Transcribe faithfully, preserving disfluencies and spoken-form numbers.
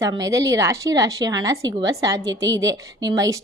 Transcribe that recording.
ಸಮಯದಲ್ಲಿ ರಾಶಿ ರಾಶಿ ಹಣ ಸಿಗುವ ಸಾಧ್ಯತೆ ಇದೆ. ನಿಮ್ಮ ಇಷ್ಟ.